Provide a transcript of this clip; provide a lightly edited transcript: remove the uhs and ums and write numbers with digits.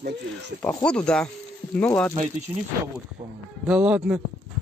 Походу, да. Ну ладно. А это еще не вся водка, по-моему. Да ладно.